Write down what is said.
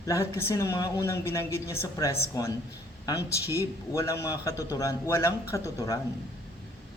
Lahat kasi ng mga unang binanggit niya sa press con, ang cheap, walang mga katuturan, walang katuturan.